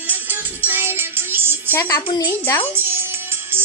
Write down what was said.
থাক আপনি দাও।